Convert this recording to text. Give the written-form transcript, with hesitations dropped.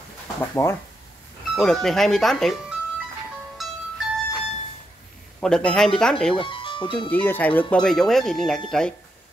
Bật bỏ. Con đực này 28 triệu. Con đực này 28 triệu. Cô chú anh chị xài được ba bê vỗ béo thì liên lạc với chị.